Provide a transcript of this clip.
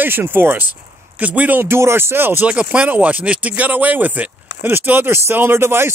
For us, because we don't do it ourselves. It's like a Planet Watch, and they still got away with it. And they're still out there selling their devices.